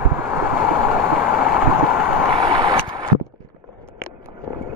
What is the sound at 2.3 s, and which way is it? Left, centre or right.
Vehicle, centre.